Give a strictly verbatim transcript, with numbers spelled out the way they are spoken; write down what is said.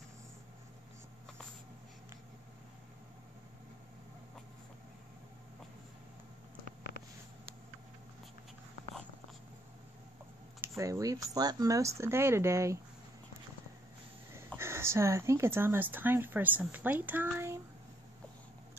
So we've slept most of the day today. So I think it's almost time for some playtime.